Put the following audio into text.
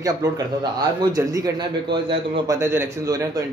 Upload करता था। आज मुझे जल्दी करना है because यार तुम्हें पता है जो इलेक्शन हो रहे हैं तो।